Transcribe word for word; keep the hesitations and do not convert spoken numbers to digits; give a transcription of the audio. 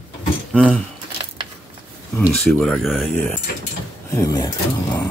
Huh? Let me see what I got here. Wait a minute. Hold on.